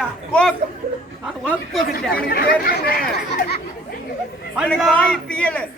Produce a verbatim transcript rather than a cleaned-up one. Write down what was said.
ஓ. எனக்கு தெரியலங்க. எனக்கு வாய் பியல.